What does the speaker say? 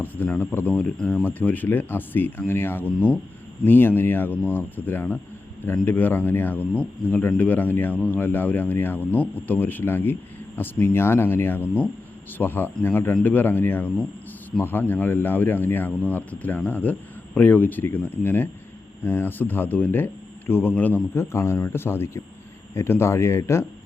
അർത്ഥത്തിലാണ്. മധ്യമപുരുഷിൽ അസി അങ്ങനെയാകുന്നു, നീ അങ്ങനെയാകുന്നു എന്ന അർത്ഥത്തിലാണ്. രണ്ട് പേർ അങ്ങനെയാകുന്നു, നിങ്ങൾ രണ്ടുപേർ അങ്ങനെയാകുന്നു, നിങ്ങളെല്ലാവരും അങ്ങനെയാകുന്നു. ഉത്തമപുരുഷനിലാണെങ്കിൽ അസ്മി ഞാൻ അങ്ങനെയാകുന്നു, സ്വഹ ഞങ്ങൾ രണ്ടുപേർ അങ്ങനെയാകുന്നു, സ്മഹ ഞങ്ങളെല്ലാവരും അങ്ങനെയാകുന്നു എന്ന അർത്ഥത്തിലാണ് അത് പ്രയോഗിച്ചിരിക്കുന്നത്. ഇങ്ങനെ അസ് ധാതുവിന്റെ രൂപങ്ങൾ നമുക്ക് കാണാനായിട്ട് സാധിക്കും. ഏറ്റവും താഴെയായിട്ട്.